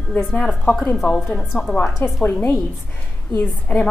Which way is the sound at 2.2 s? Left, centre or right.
Left.